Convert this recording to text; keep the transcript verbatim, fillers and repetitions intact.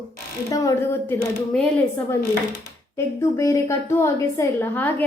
ಎಂತ ಮಾಡೋದು ಗೊತ್ತಿಲ್ಲ. ಅದು ಮೇಲೆ ಸಹ ಬಂದಿದೆ, ತೆಗೆದು ಬೇರೆ ಕಟ್ಟುವ ಹಾಗೆ ಸಹ ಇಲ್ಲ ಹಾಗೆ.